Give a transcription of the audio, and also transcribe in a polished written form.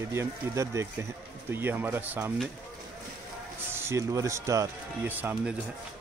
यदि हम इधर देखते हैं तो ये हमारा सामने सिल्वर स्टार, ये सामने जो है।